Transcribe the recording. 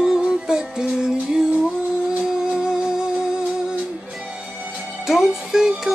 Beckon you on. Don't think.